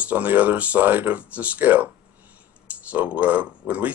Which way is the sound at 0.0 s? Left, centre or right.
Right.